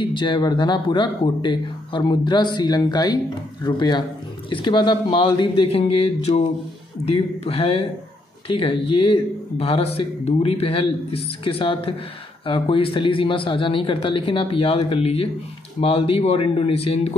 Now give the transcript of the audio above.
जयवर्धनापुरा कोट्टे और मुद्रा श्रीलंकाई रुपया। इसके बाद आप मालदीव देखेंगे जो द्वीप है, ठीक है, ये भारत से दूरी पे है, इसके साथ कोई स्थलीय सीमा साझा नहीं करता, लेकिन आप याद कर लीजिए मालदीव और इंडोनेशिया, इनको